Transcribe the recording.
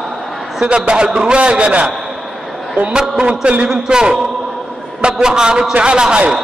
Sida bahal dhurwaagana uma dhuunta libintoo dhab waxaan u jecelahay.